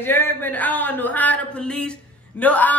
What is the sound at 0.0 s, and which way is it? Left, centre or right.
A man's voice, centre.